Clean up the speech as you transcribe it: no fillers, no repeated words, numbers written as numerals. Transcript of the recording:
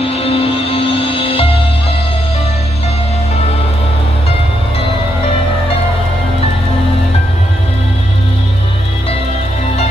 (no speech)